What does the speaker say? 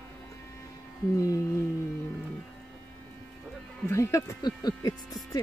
Ni... Vad heter den?